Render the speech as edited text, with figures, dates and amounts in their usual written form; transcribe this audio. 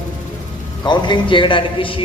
Counselling చేయడానికి.